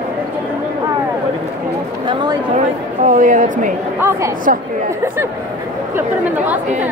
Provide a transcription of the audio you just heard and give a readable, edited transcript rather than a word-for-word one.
Emily, do you Oh yeah, that's me. Okay. Sorry. So put them in the lost.